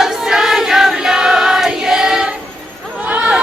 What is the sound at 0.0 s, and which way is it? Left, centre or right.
Choir, centre.